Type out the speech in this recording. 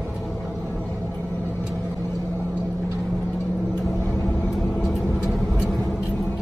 (no speech)